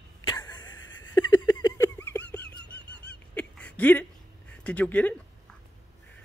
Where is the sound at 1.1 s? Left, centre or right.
Centre.